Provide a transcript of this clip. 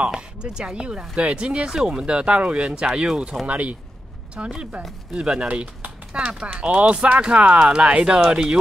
这假柚啦。对，今天是我们的大肉圆假柚从哪里？从日本。日本哪里？大阪。 Osaka 来的礼物。